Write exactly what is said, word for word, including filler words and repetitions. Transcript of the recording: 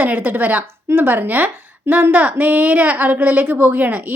തന്നെ എടുത്തിട്ട് വരാം എന്ന് പറഞ്ഞ് നന്ദ നേരെ അടുക്കളയിലേക്ക് പോവുകയാണ്. ഈ